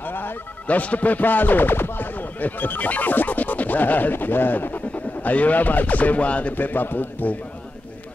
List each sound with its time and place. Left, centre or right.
0.0 s music: left
0.7 s speech: left
6.5 s a man's voice: left